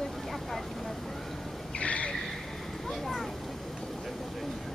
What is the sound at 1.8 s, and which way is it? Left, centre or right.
Vehicle, left.